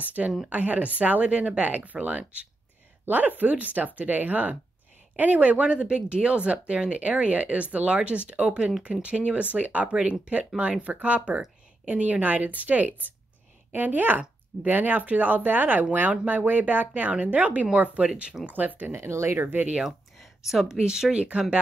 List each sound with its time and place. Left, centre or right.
0.0 s speech: right
1.3 s speech: right
18.5 s speech: right
18.9 s speech: right
19.3 s speech: right
20.7 s speech: centre